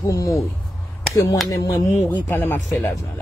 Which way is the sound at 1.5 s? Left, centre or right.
Left.